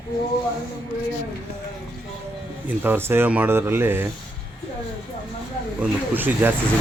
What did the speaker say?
ಇಂಥವ್ರ ಸೇವೆ ಮಾಡೋದ್ರಲ್ಲಿ ಒಂದು ಖುಷಿ ಜಾಸ್ತಿ.